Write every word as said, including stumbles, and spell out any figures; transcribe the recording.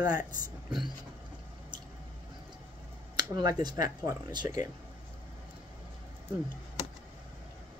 Relax. I don't like this fat part on the chicken. Mm.